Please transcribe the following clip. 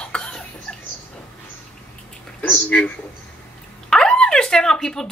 This is beautiful. I don't understand how people